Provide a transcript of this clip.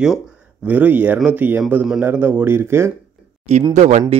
வெறும் 280 மணி நேரம் தான் ஓடி இருக்கு. இந்த வண்டி.